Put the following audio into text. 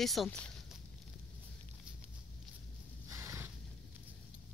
Descente.